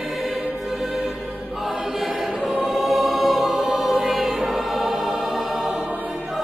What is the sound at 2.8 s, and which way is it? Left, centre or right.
Music, centre.